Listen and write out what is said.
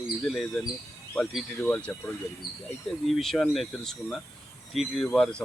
ఇది లేదని వాళ్ళు టీటీడీ వాళ్ళు చెప్పడం జరిగింది. అయితే ఈ విషయాన్ని నేను తెలుసుకున్న టీటీడీ వారి.